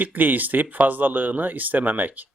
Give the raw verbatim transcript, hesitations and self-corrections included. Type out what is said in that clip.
Eşitliği isteyip fazlalığını istememek.